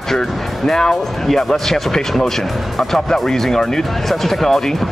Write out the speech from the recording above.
Now you have less chance for patient motion. On top of that, we're using our new sensor technology.